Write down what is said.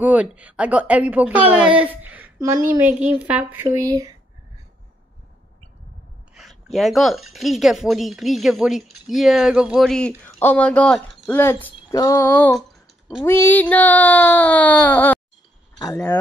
Good. I got every Pokemon. Oh, look at this money making factory. Yeah, I got. Please get 40. Please get 40. Yeah, I got 40. Oh my god. Let's go. Winner! Hello?